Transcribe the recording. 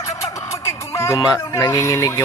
Nanginginig.